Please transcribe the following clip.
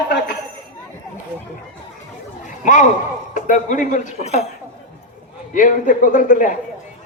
మావు గుడికి పిలుచుకో. ఏమితే కుదరదులే.